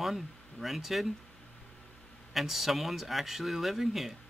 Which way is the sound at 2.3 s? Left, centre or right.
Centre.